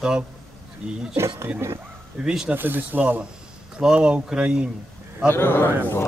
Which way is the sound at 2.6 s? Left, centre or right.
Right.